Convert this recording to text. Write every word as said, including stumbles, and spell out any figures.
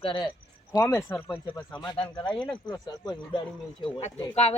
કરે. ખોમે સરપંચ છે, પણ સમાધાન કરાવીએ ને પેલો સરપંચ ઉડાડી મેલ છે. આ ધોકા.